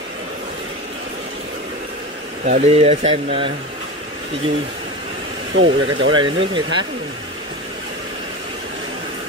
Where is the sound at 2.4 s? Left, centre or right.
Right.